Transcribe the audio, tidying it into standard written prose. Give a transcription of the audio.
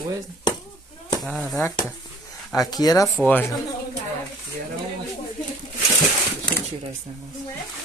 Coisa. Caraca. Aqui era a forja. É, aqui era um... Deixa eu tirar esse negócio.